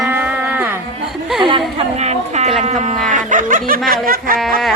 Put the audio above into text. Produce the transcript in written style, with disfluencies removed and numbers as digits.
กำลังทำงานค่ะ กำลังทำงานโอ้ดีมากเลยค่ะ